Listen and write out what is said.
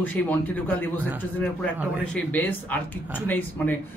সেই মন্টেলুকাস্ট লেভোসেট্রিজিনের উপর একটা মানে সেই বেস, আর কিচ্ছু নেই মানে।